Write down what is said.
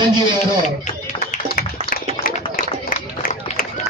ಚಿರಂಜೀವಿ ಅವರು.